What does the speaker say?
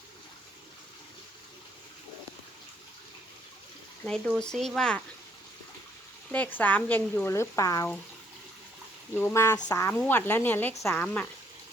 ไหนดูซิว่า เลข3ยังอยู่หรือเปล่า อยู่มา3งวดแล้วเนี่ยเลข3อ่ะ